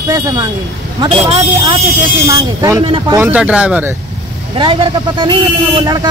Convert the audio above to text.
पैसे मांगे, मतलब आगे आके पैसे मांगे। कल मैंने कौन सा ड्राइवर है? ड्राइवर का पता नहीं है, वो लड़का।